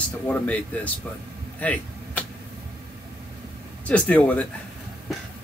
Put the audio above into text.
To automate this, but hey, just deal with it.